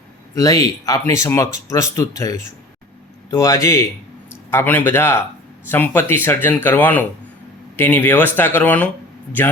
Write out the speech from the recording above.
લઈ આપની સમક્ષ પ્રસ્તુત થયો છું. તો આજે આપણે બધા સંપત્તિ સર્જન કરવાનું, તેની વ્યવસ્થા કરવાનું.